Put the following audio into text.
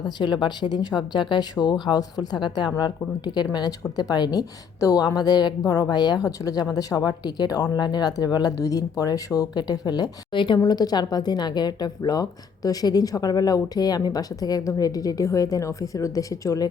ছিল, বাট সেদিন সব জায়গায় শো হাউসফুল থাকাতে আমরা আর কোনো টিকিট ম্যানেজ করতে পারিনি। তো আমাদের এক বড় ভাইয়া হচ্ছিল যে আমাদের সবার টিকিট অনলাইনে রাতের বেলা 2 দিন পরে শো কেটে ফেলে। তো এটা মূলত 4-5 দিন আগের একটা ব্লগ। তো সেদিন সকালবেলা উঠে আমি বাসা থেকে একদম রেডি রেডি হয়ে দেন অফিসের উদ্দেশ্যে চলে।